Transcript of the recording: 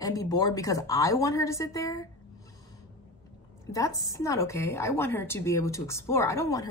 and be bored because I want her to sit there? That's not okay. I want her to be able to explore. I don't want her